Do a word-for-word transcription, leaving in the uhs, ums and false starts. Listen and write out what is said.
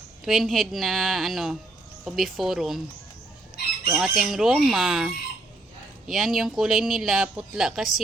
Twin head na ano, Obiforum. Yung ating Roma. Yan yung kulay nila, putla kasi.